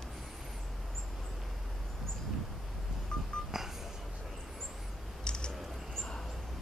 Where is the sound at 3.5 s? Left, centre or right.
Centre.